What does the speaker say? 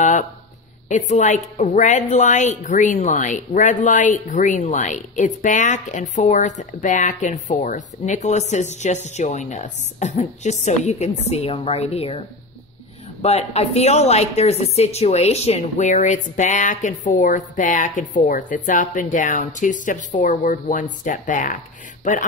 It's like red light, green light, red light, green light. It's back and forth, back and forth. Nicholas has just joined us, just so you can see him right here. But I feel like there's a situation where it's back and forth, back and forth. It's up and down, two steps forward, one step back. But